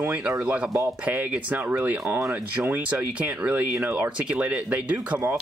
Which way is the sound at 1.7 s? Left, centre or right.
Right.